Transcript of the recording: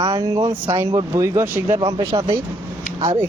Narayanganj signboard Bhuigarh Sikdar পাম্পের সাথেই। আর।